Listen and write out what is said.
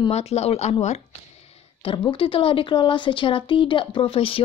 Mathla'ul Anwar terbukti telah dikelola secara tidak profesional.